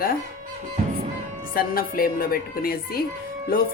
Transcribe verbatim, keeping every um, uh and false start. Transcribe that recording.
సన్న ఫ్లేమ్లో పెట్టుకునేసి లో.